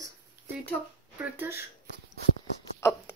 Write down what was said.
Do you talk British? Oh.